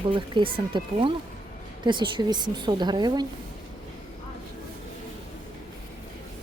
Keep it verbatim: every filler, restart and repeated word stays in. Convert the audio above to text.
Легкий синтепон, тисяча вісімсот гривень.